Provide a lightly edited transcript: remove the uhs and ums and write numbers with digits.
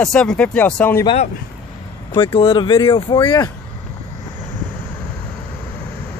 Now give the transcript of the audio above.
750 I was telling you about. Quick little video for you.